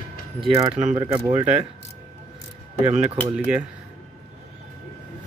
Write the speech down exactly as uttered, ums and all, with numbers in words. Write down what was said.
ये आठ नंबर का बोल्ट है, ये हमने खोल लिया है।